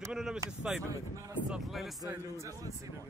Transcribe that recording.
ولا ماشي الصايدمان؟ الله الا الصايدمان.